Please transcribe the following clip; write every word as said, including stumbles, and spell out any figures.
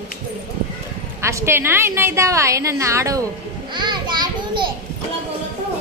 ಅಷ್ಟೇನಾ? ಇನ್ನ ಇದ್ದಾವ ಏನನ್ನ ಆಡವು?